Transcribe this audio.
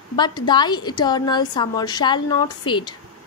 But thy eternal summer shall not fade.